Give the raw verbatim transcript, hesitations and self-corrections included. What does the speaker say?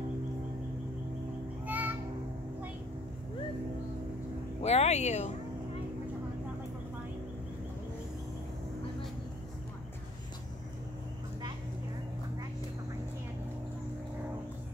Where are you? Put your arms out like we're flying. I might need to squat down. Come back here. Come back here behind Daddy.